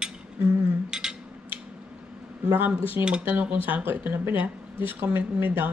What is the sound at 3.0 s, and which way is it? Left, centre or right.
Speech, right.